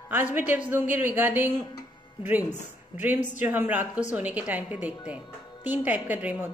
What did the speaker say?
आज मैं टिप्स दूंगी regarding dreams. Dreams जो हम रात को सोने के टाइम पे देखते हैं। तीन टाइप का ड्रीम होता।